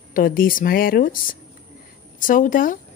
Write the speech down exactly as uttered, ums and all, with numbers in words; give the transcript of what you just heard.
तो दीस म्हळ्यारूच चवदा.